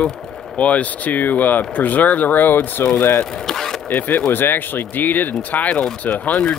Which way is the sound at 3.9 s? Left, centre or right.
Left.